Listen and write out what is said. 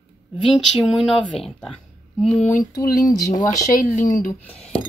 R$ 21,90. Muito lindinho, eu achei lindo.